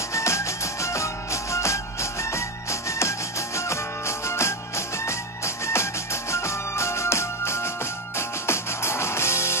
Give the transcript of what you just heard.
(no speech)